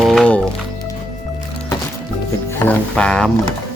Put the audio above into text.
นี่เป็นเครื่องปั๊ม